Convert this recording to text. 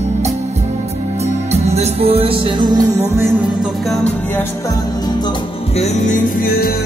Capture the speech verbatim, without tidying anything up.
Después en un momento cambias tanto que mi infierno.